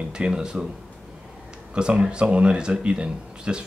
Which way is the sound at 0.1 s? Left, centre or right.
Centre.